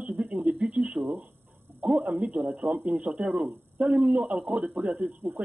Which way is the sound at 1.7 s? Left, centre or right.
Right.